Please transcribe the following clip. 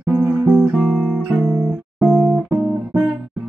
(no speech)